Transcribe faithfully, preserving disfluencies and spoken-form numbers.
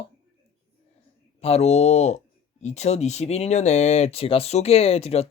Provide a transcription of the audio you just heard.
바로 이천이십일 년에 제가 소개해드렸.